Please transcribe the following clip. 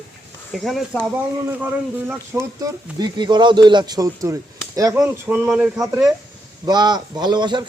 এখানে চাবাও মনে করেন 2,70,000, বিক্রি করাও 2,70,000। এখন সম্মানের খাতিরে বা ভালোবাসার।